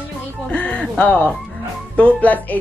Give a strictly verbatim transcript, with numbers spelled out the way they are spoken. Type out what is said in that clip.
Yung equals to. Oo. two plus eight.